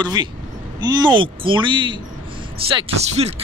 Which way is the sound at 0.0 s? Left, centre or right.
Centre.